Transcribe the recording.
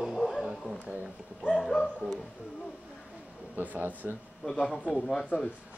Acum care am făcut-o noi acolo, pe față. Bă, dar acolo, nu ați ales.